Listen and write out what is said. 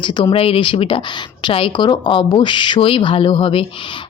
তোমরা এই রেসিপিটা ট্রাই করো, অবশ্যই ভালো হবে।